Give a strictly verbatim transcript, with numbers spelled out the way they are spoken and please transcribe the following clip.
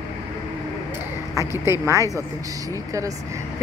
Aqui tem mais, ó, tem xícaras.